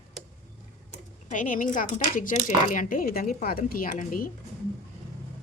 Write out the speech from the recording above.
పైన హెమ్మింగ్ కాకుండా జిగ్జాగ్ చేయాలి అంటే ఈ విధంగా పాదం తీయాలండి.